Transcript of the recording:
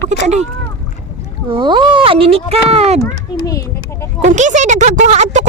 Pakita day. Oh, aninikad. Kung kisay daghang kuha adto.